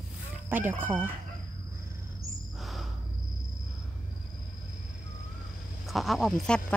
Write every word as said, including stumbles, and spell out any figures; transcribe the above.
ไปเดี๋ยวขอ ขอเอาอ่อมแซบก่อน